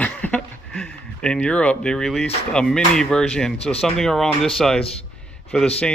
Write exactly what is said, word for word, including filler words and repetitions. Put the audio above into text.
In Europe, they released a mini version, so something around this size for the same.